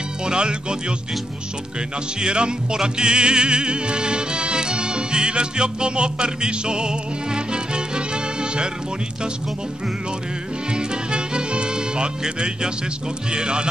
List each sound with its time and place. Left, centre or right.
0.2 s speech: right
2.1 s music: right
10.7 s music: right
12.2 s speech: right